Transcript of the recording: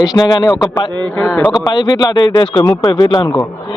వేసినా కానీ ఒక 10 ఫీట్లు అటు ఇటు వేసుకో, 30 ఫీట్లు అనుకో.